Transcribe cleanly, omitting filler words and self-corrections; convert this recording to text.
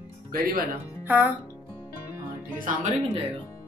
गरी वाला? हाँ। हाँ ठीक है, सांभर भी बन जाएगा।